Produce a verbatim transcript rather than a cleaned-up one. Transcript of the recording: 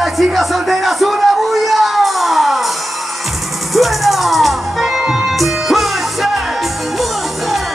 Las chicas solteras, una bulla. ¡Suena! ¡Fuerte!